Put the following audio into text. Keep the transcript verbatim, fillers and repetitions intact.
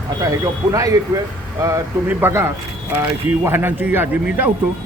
आता ह्याच्यावर पुन्हा एक वेळ अ, तुम्ही बघा, अ, ही वाहनांची यादी मी धावतो.